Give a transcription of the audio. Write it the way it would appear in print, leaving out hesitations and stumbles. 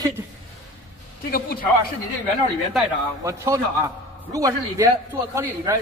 这个布条啊，是你这个原料里边带着啊，我挑挑啊。如果是里边做颗粒里边。